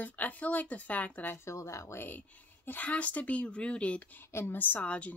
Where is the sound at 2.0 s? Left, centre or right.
Left.